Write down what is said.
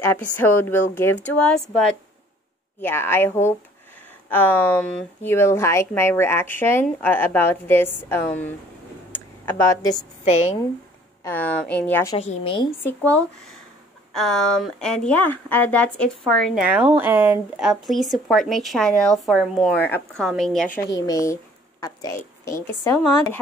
episode will give to us. But yeah, I hope you will like my reaction about this thing in Yashahime sequel. And yeah, that's it for now. And please support my channel for more upcoming Yashahime update. Thank you so much.